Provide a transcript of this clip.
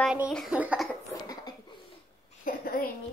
I need.